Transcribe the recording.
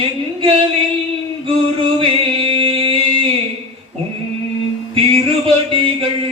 எங்களின் குருவே உன் திருவடிகள்.